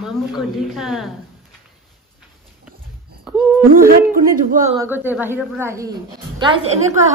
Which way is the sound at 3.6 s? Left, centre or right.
Right.